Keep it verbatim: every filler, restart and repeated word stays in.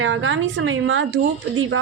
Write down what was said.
આગામી સમયમાં ધૂપ દીવા.